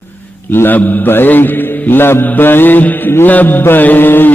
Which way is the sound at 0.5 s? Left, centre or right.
Left.